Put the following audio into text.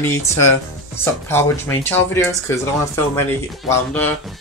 Need to stockpile which main channel videos because I don't want to film any while I'm there.